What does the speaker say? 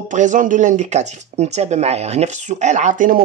Présent de l'indicatif. انتبه معايا هنا في السؤال عاطينا.